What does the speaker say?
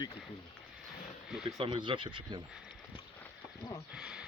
Kurwa. Do tych samych drzew się przypniemy. No.